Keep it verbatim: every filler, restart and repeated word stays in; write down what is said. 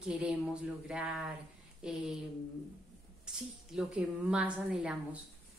Queremos lograr, eh, sí, lo que más anhelamos.